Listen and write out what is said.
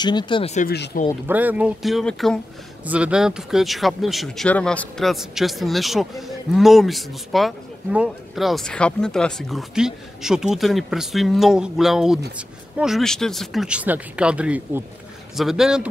Машините не се виждат много добре, но отиваме към заведението, в където ще хапнем, ще вечеряме. Аз ако трябва да съм честен, нещо много ми се доспа, но трябва да се хапне, трябва да се грухти, защото утре ни предстои много голяма лудница. Може би ще се включа с някакви кадри от заведението.